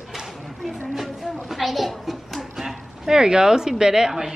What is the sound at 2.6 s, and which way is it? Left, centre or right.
A woman's voice, centre.